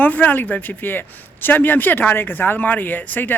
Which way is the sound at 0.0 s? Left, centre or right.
Left.